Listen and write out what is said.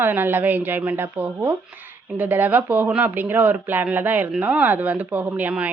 அது நல்லாவே என்ஜாய்மெண்ட்டாக போகும். இந்த தடவை போகணும் அப்படிங்கிற ஒரு பிளானில் தான் இருந்தோம். அது வந்து போக முடியாமல்.